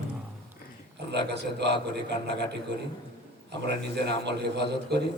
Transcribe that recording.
আল্লাহর কাছে দোয়া করি, কান্নাকাটি করি, আমরা নিজের আমল হেফাজত করি।